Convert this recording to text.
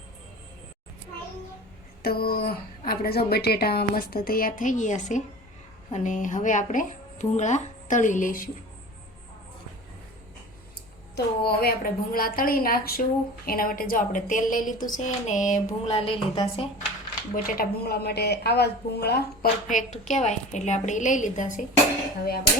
તો આપણે જો બટેટા મસ્ત તૈયાર થઈ ગયા છે અને હવે આપણે ભૂંગળા તળી લઈશું. તો હવે આપણે ભૂંગળા તળી નાખશું. એના માટે જો આપણે તેલ લઈ લીધું છે અને ભૂંગળા લઈ લીધા છે. બટેટા ભૂંગળા માટે આવા જ ભૂંગળા પરફેક્ટ કહેવાય, એટલે આપણે એ લઈ લીધા છે. હવે આપણે